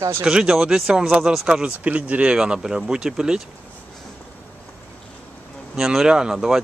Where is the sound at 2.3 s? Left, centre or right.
Centre.